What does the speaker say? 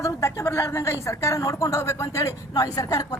ಧಕ್ಕೆ ಬರ್ಲಾರ್ದಂಗ ಈ ಸರ್ಕಾರ ನೋಡ್ಕೊಂಡು ಹೋಗ್ಬೇಕು ಅಂತ ಹೇಳಿ ನಾವು ಈ ಸರ್ಕಾರಕ್ಕೆ.